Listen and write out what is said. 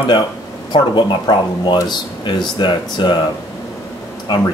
Found out part of what my problem was is that I'm